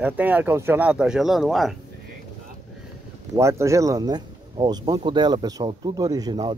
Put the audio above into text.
Ela tem ar-condicionado, tá gelando o ar? O ar tá gelando, né? Ó, os bancos dela, pessoal, tudo original.